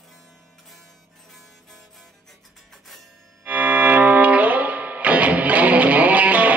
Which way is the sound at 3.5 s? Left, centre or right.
Right.